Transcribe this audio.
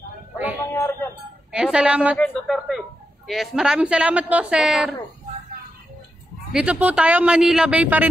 Walang mangyari dyan. Ayan, salamat. Sa akin, Duterte. Yes, maraming salamat po, sir. Dito po tayo, Manila Bay pa rin.